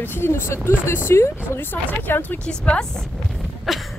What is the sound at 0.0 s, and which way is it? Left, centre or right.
Speech, left.